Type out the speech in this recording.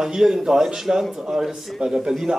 Hier in Deutschland als bei der Berliner